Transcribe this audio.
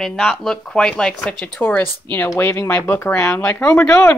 And not look quite like such a tourist, you know, waving my book around like, oh my God,